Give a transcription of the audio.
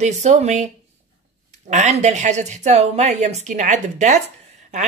سومي عندها الحاجات حتى هما، هي مسكينه عاد بدات.